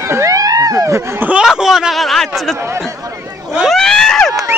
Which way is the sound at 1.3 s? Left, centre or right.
Centre.